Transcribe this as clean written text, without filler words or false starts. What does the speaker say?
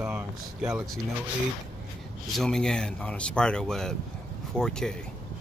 Galaxy Note 8 zooming in on a spider web, 4K.